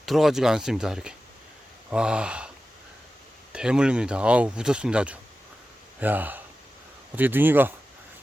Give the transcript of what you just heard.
들어가지가 않습니다. 이렇게. 와, 대물입니다. 아우, 무섭습니다, 아주. 야, 어떻게 능이가.